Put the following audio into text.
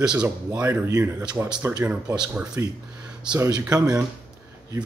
This is a wider unit. That's why it's 1,300 plus square feet. So as you come in, you've